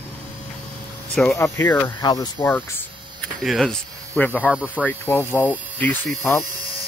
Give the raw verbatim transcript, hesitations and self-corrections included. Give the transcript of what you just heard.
So up here, how this works is we have the Harbor Freight twelve volt D C pump.